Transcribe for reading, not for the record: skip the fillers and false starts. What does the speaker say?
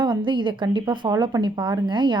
வந்து இதை கண்டிப்பாக ஃபாலோ பண்ணி பாருங்கள்.